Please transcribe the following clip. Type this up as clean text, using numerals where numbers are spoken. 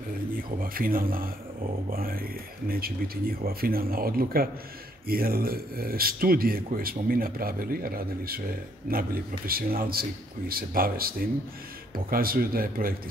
Njihova finalna, neće biti njihova finalna odluka, jer studije koje smo mi napravili, radili su je najbolji profesionalci koji se bave s tim, pokazuju da je projekt.